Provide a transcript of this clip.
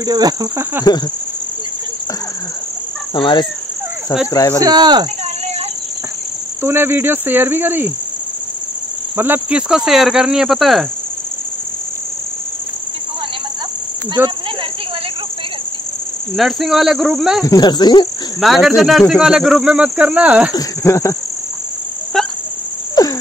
Video में। हमारे subscriber. अच्छा, तूने वीडियो शेयर भी करी? मतलब किसको शेयर करनी है पता है? मतलब जो नर्सिंग वाले ग्रुप में करती। नर्सिंग वाले ग्रुप में? नर्सिंग ना कर, नर्सिंग वाले ग्रुप में मत करना।